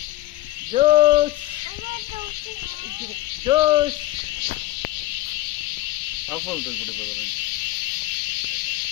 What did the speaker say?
Josh. Josh. Afal.